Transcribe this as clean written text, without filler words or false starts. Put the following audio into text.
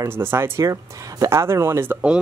On the sides here. The Athearn one is the only